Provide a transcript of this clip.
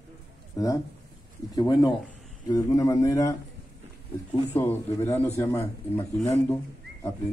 ¿Verdad? Y que bueno, que de alguna manera el curso de verano se llama Imaginando, Aprendiendo.